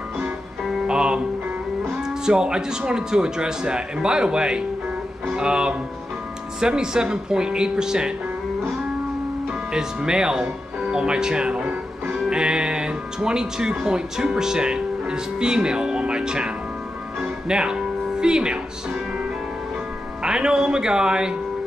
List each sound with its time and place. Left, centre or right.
0.7 s music: centre
2.0 s speech: centre
9.7 s speech: centre
17.2 s music: centre
20.2 s speech: centre